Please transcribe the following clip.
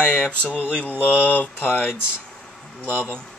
I absolutely love pieds. Love them.